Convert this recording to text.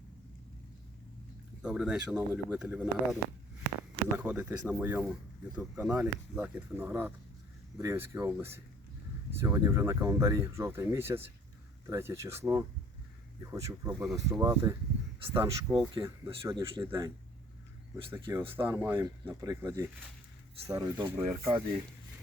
Добрий день, шановні любителі винограду. Ви знаходитесь на моєму YouTube каналі "Захід Виноград" в Рівненській області. Сьогодні вже на календарі жовтий місяць, третє число. І хочу продемонструвати стан школки на сьогоднішній день. Ось такий ось стан маємо на прикладі старої доброї Аркадії.